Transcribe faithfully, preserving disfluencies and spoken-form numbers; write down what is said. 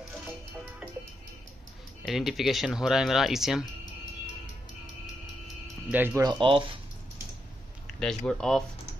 Identification हो रहा है मेरा E C M. Dashboard off, dashboard off.